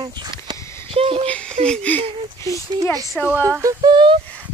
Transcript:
Yeah, so.